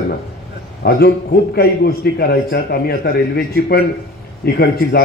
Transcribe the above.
अजून खूप काही गोष्टी करायच्यात. आम्ही आता रेल्वेची पण इकडची जागा.